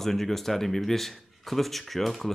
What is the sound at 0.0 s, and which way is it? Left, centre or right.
Speech, centre.